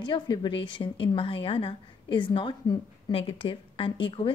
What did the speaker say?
Idea of liberation in Mahayana is not negative and egoistic.